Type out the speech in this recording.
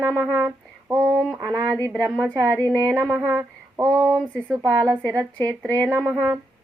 నమః. ఓం అనాది బ్రహ్మచారిణే నమః. ఓం శిశుపాల శిరచ్ఛేత్రే నమః.